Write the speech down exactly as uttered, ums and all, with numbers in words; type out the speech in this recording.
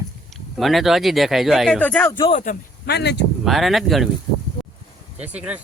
મને તો હજી દેખાય જો. દેખાય તો જાઓ, જોવો તમે, માને જો. મારે નથી ગણવી. જય શ્રી કૃષ્ણ.